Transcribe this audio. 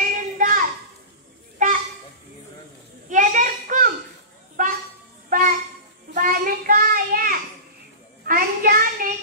எழுந்தார். எதற்கும் வனுகாய அஞ்சா.